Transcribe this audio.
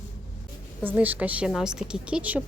Знижка ще на ось такий кетчуп.